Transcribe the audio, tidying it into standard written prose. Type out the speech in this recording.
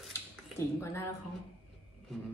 Chín quả này là không? Ừ.